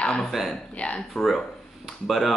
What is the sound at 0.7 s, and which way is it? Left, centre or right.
Speech, left.